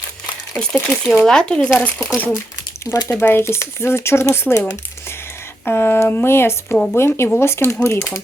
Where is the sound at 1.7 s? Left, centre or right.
Left.